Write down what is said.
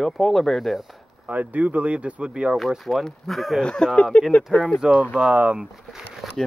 A polar bear dip. I do believe this would be our worst one because in the terms of you